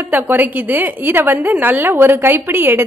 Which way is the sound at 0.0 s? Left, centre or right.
Right.